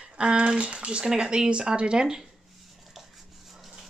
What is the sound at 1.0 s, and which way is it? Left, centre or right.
Speech, centre.